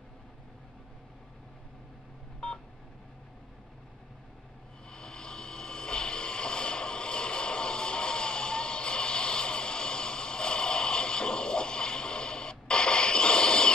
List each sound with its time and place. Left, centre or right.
4.8 s vehicle: left